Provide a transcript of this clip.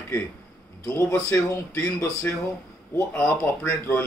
के दो बसें हों, तीन बसें हों, वो आप अपने।